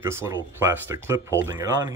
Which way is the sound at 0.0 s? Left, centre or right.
Centre.